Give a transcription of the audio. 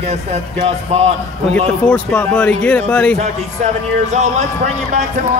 Guess that's Gus Bott. Go get the 4 spot, buddy. Get it, buddy. Kentucky, 7 years old. Let's bring you back to the